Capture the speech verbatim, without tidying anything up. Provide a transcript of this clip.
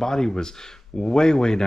Body was way, way down.